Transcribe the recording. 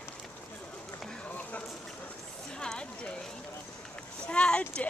Sad day. Sad day.